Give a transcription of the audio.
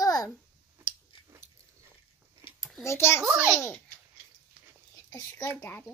They can't see me. It's good, Daddy.